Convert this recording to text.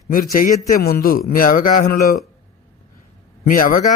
మీరు చెయ్యెత్తే ముందు మీ అవగాహన.